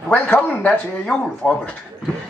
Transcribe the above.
Velkommen da til julefrokost.